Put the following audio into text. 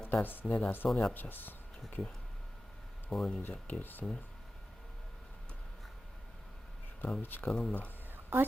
Ne derse onu yapacağız. Çünkü o oynayacak gerisini. Şuradan bir çıkalım da.